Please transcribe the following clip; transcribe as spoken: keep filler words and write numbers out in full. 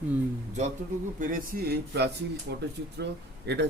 যতটুকু পেরেছি এই প্রাচীন পটচিত্র এটা।